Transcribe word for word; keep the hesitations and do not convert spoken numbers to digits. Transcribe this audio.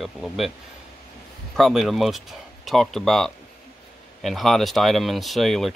Up a little bit. Probably the most talked about and hottest item in cellular.